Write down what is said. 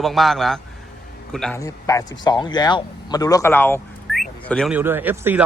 มากๆนะ คุณอานี่82อีกแล้ว มาดูรถกับเรา สวัสดีน้องนิวด้วย FC เรา